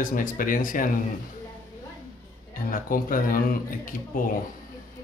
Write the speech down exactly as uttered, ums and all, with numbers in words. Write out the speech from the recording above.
Es mi experiencia en, en la compra de un equipo.